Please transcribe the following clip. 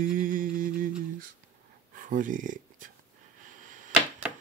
Please. 48.